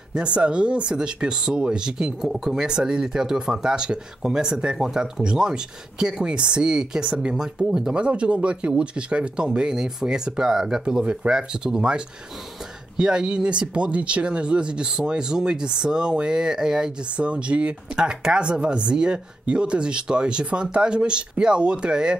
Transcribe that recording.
Nessa ânsia das pessoas, de quem começa a ler literatura fantástica, começa a entrar em contato com os nomes, quer conhecer, quer saber mais. Porra, ainda mais o Algernon Blackwood, que escreve tão bem, né? Influência para HP Lovecraft e tudo mais. E aí, nesse ponto, a gente chega nas duas edições. Uma edição é a edição de A Casa Vazia e Outras Histórias de Fantasmas, e a outra é